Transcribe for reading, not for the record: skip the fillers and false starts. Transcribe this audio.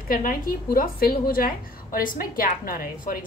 करना है कि ये पूरा फिल हो जाए और इसमें गैप ना रहे। फॉर